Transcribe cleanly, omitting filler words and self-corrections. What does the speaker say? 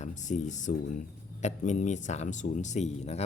340 แอดมินมี 304 นะครับ